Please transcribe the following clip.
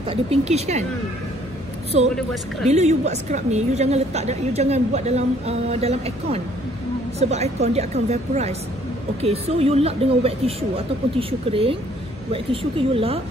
Tak ada pinkish kan? So Boleh buat scrub. Bila you buat scrub ni, you jangan letak, you jangan buat dalam aircon. Sebab aircon dia akan vaporize. Okay, so you lap dengan wet tissue ataupun tisu kering. Wet tissue ke you lap.